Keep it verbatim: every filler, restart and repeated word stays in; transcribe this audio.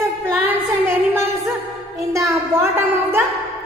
Plants and animals in the bottom of the.